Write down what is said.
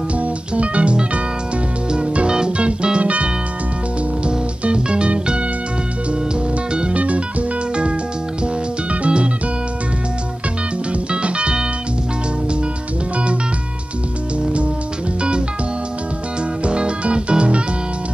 (no speech)